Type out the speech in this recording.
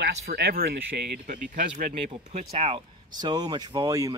Lasts forever in the shade, but because red maple puts out so much volume